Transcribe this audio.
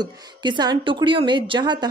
किसान टुकड़ियों में जहां तहां।